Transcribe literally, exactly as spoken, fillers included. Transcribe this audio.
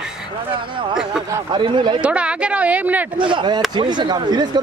अरे इन्हें लाइक थोड़ा आगे रहो, एक मिनट। यार सीरियस है काम। सीरियस।